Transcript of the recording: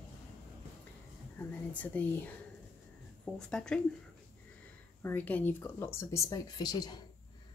And then into the fourth bedroom, where again you've got lots of bespoke fitted.